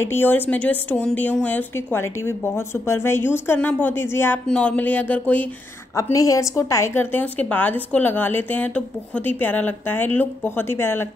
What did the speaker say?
और इसमें जो स्टोन दिए हुए हैं उसकी क्वालिटी भी बहुत सुपर्ब है। यूज़ करना बहुत ईजी है। आप नॉर्मली अगर कोई अपने हेयर्स को टाई करते हैं उसके बाद इसको लगा लेते हैं तो बहुत ही प्यारा लगता है, लुक बहुत ही प्यारा लगता है।